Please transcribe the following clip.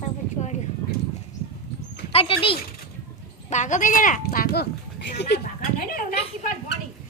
છોડ્યું. આ ટડી ભાગો બે જણા ભાગો. બાઘા નહીં ને, એવું ના શીખવાડ ભણી.